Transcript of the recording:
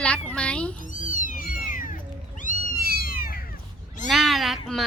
รักไหม น่ารักไหม